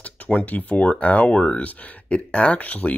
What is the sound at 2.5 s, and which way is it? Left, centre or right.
Speech, left.